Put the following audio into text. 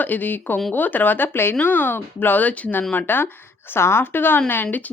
ఇది కొంగు, తర్వాత ప్లెయిన్ బ్లౌజ్ వచ్చిందనమాట. సాఫ్ట్గా ఉన్నాయండి.